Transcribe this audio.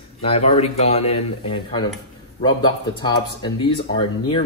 Now I've already gone in and kind of rubbed off the tops, and these are near